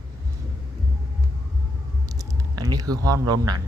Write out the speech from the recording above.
อันนี้คือห้องโรงหนัง